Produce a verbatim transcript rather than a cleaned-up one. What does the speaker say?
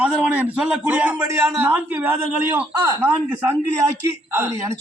அதர்வனம் என்று சொல்லக்கூடிய சொல்லும்படியான நான்கு வேதங்களையும் ஆ. நான்கு சங்கிலி ஆக்கி அதுல இணைச்சு.